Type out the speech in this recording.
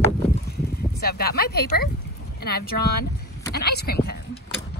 So I've got my paper and I've drawn an ice cream cone.